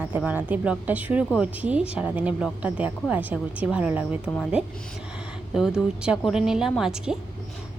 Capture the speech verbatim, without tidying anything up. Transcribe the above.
বানাতে বানাতে ব্লগটা শুরু করছি। সারাদিনে ব্লগটা দেখো, আশা করছি ভালো লাগবে তোমাদের। তো দুধ চা করে নিলাম আজকে।